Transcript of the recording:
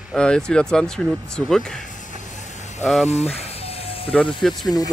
Jetzt wieder 20 Minuten zurück. Bedeutet 40 Minuten.